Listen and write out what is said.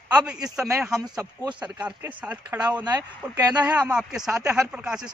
अब इस समय हम सबको सरकार के साथ खड़ा होना है और कहना है हम आपके साथ हैं हर प्रकार से।